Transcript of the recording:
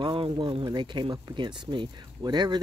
Wrong one when they came up against me. Whatever.